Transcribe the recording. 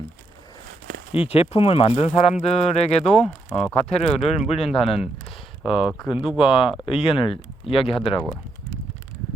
이 제품을 만든 사람들에게도 과태료를 물린다는 그 누가 의견을 이야기하더라고요.